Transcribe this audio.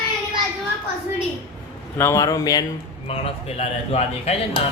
એની બાજુમાં પસુડી. અને અમારો મેન માણસ પેલા રહ્યા, જો આ દેખાય છે ને.